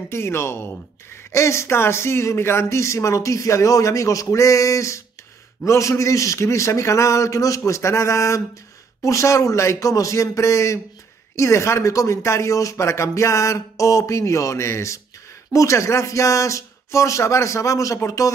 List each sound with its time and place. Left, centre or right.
0.1 s speech: left